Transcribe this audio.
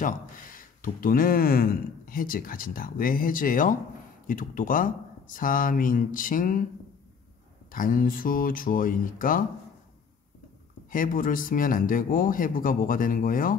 독도는 has 가진다. 왜 has예요? 이 독도가 3인칭 단수 주어이니까 have를 쓰면 안 되고 have가 뭐가 되는 거예요?